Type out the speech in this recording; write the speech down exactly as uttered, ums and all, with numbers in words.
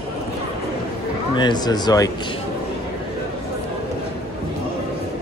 Mesozoic.